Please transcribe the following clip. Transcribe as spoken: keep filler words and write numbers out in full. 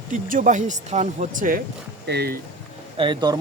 ঐতিহ্যবাহী স্থান হচ্ছে এই এই ধর্ম।